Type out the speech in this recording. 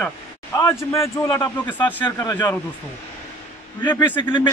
आज मैं जो लाट आप लोग के साथ शेयर करने जा रहा हूँ दोस्तों, तो ये बेसिकली मैं।